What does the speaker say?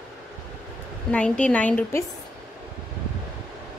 99 rupees.